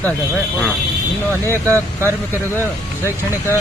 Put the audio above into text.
ಇದ್ದಾವೆ. ಇನ್ನು ಅನೇಕ ಕಾರ್ಮಿಕರಿಗೆ ಶೈಕ್ಷಣಿಕ.